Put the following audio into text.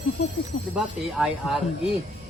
Diba? T-I-R-E.